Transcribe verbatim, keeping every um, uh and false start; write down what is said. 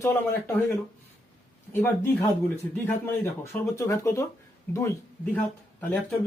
চল আমার একটা হয়ে গেল। এবার দ্বিঘাত বলেছে। দ্বিঘাত মানে দেখো, সর্বোচ্চ ঘাত কত? দুই, দ্বিঘাত। তাহলে এক চল।